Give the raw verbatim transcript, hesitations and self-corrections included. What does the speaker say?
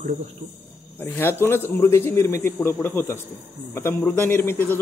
खडक असतो. आणि ह्यातूनच मृदेची निर्मिती पुढे पुढे होत असते. आता मृदा निर्मितीचा जो